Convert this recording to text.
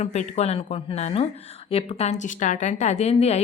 పెట్టుకోవాలనుకుంటున్నాను. ఎప్పటాంచి start అంటే అదేంది.